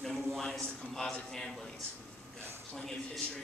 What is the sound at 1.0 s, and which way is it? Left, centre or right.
Speech, centre.